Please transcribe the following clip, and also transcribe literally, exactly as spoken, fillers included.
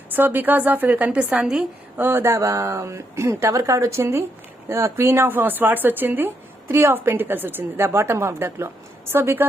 So because of ఇక్కడ కనిపిస్తుంది the tower card వచ్చింది, queen of swords వచ్చింది, three of pentacles వచ్చింది the bottom of deck లో. So because.